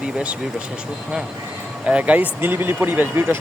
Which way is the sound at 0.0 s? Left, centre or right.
Centre.